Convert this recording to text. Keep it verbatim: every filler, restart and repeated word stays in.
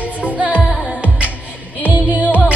To fly, give you all.